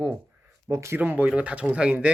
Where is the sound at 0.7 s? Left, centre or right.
Right.